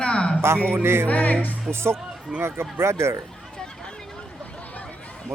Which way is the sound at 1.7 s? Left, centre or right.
Right.